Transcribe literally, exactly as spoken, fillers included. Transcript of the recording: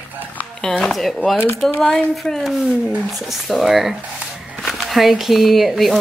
And it was the Lime Friends store. High key, the only